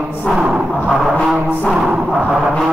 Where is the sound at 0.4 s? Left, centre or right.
Centre.